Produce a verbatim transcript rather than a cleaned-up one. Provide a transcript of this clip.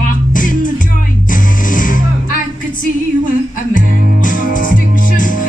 Walked in the joint, I could see you were a man of distinction.